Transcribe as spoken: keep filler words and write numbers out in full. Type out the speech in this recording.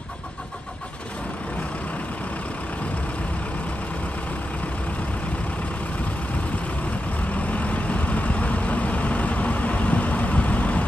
(no speech)